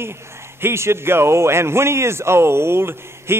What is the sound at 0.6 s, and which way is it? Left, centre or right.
A man's voice, right.